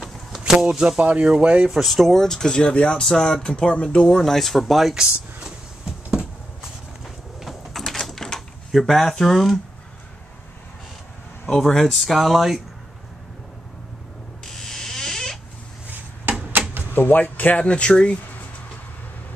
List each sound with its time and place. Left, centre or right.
0.4 s speech: centre
1.7 s speech: centre; by 4.1 s left
4.1 s speech: centre
5.4 s a sound: centre
7.3 s door: centre
11.4 s speech: centre
14.4 s rodents: centre
15.9 s a sound: right
16.9 s speech: left